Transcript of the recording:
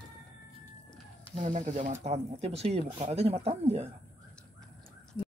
Nang ke jambatan. Nanti besi buka ada jambatan dia.